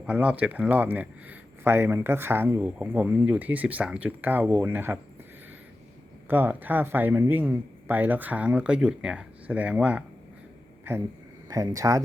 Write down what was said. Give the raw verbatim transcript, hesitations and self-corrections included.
พัน รอบ เจ็ดพัน รอบเนี่ย ไฟมันก็ค้างอยู่ของผมอยู่ที่ สิบสามจุดเก้า โวลต์นะครับ ก็ถ้าไฟมันวิ่งไปแล้วค้างแล้วก็หยุดเนี่ย แสดงว่าแผ่นแผ่นชาร์จ